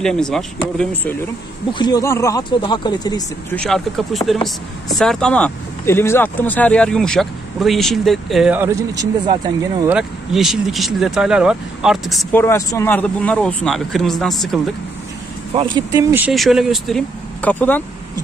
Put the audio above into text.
Filemiz var. Gördüğümü söylüyorum. Bu Clio'dan rahat ve daha kaliteli hissettiriyor. Şu arka kapı üstlerimiz sert ama elimize attığımız her yer yumuşak. Burada yeşil de aracın içinde zaten genel olarak yeşil dikişli detaylar var. Artık spor versiyonlarda bunlar olsun abi. Kırmızıdan sıkıldık. Fark ettiğim bir şey şöyle göstereyim. Kapıdan